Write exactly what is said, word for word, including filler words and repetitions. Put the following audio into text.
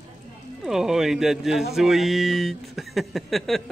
Oh, ain't that just sweet?